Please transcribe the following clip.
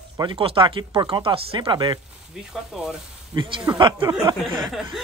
Pode encostar aqui que o porcão tá sempre aberto. 24 horas. 24 horas.